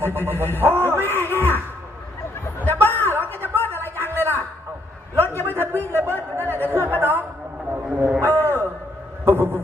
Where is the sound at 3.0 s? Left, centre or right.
Right.